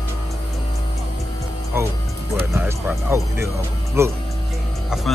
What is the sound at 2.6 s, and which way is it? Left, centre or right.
Music, centre.